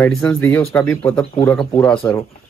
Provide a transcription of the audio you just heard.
Medicine दी है उसका भी मतलब पूरा का पूरा असर हो।